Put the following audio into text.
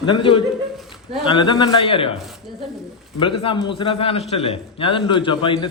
ഇതെന്താ ചോദിച്ചു? അല്ല, ഇതെന്തുണ്ടായി അറിയോ? ഇവൾക്ക് സമൂസ സാധനം ഇഷ്ടല്ലേ? ഞാൻ അതുണ്ട് ചോദിച്ചു. അപ്പൊ അതിന്റെ.